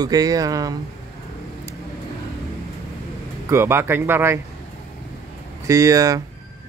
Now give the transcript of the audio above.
Cái cửa ba cánh ba ray thì.